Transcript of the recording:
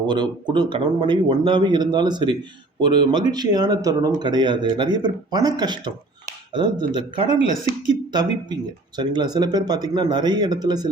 ஒரு கணவன் மனைவி ஒன்றாவே இருந்தாலும் சரி, ஒரு மகிழ்ச்சியான தருணம் கிடையாது. நிறைய பேர் பண கஷ்டம், அதாவது இந்த கடனில் சிக்கி தவிப்பீங்க, சரிங்களா? சில பேர் பார்த்தீங்கன்னா நிறைய இடத்துல சில